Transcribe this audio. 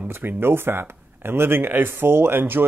Between NoFap and living a full and joyous